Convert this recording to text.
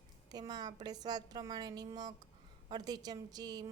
તેમાં આપણે સ્વાદ પ્રમાણે નિમક, અડધી ચમચી.